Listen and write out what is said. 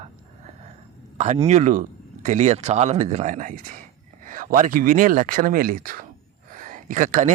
అన్యులు తెలియ చాలనిది నాయన. ఇది వారికి వినే లక్షణమే లేదు. ఇక కనే.